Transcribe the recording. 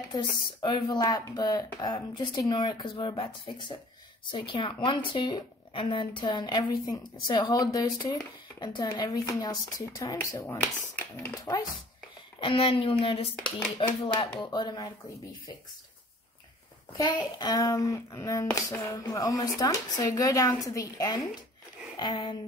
This overlap, but just ignore it because we're about to fix it. So count 1, 2, and then turn everything. So hold those two and turn everything else 2 times. So once and then twice. And then you'll notice the overlap will automatically be fixed. Okay, and then so we're almost done. So go down to the end and